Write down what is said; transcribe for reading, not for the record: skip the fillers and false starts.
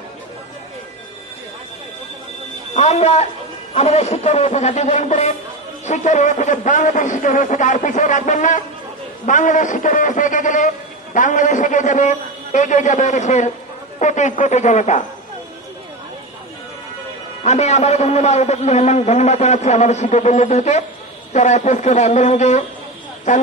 আমরা আমাদের শিক্ষা ব্যবস্থা জাতীয়করণ করে শিক্ষা ব্যবস্থাকে বাংলাদেশ শিক্ষা ব্যবস্থাকে আর পিছিয়ে রাখবেন না। বাংলাদেশ শিক্ষা ব্যবস্থা এগিয়ে গেলে বাংলাদেশ এগিয়ে যাবে, এগিয়ে যাবে দেশের কোটি কোটি জনতা। আমি আবারও ধন্যবাদ জানাচ্ছি আমাদের শিক্ষক বন্ধুদেরকে, যারা প্রেস ক্লাব আন্দোলনকে।